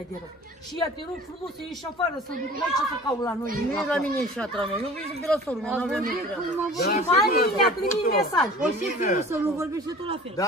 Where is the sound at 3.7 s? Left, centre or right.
Centre.